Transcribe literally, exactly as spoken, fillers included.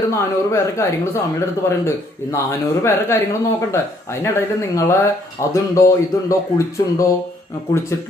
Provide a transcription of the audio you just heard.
നാനൂറ് പേരുടെ കാര്യങ്ങൾ സ്വാമിയുടെ അടുത്ത് പറയുന്നുണ്ട്. ഈ നാനൂറ് പേരുടെ കാര്യങ്ങൾ നോക്കണ്ടേ? അതിനിടയിൽ നിങ്ങളെ അതുണ്ടോ ഇതുണ്ടോ, കുളിച്ചുണ്ടോ, കുളിച്ചിട്ട്.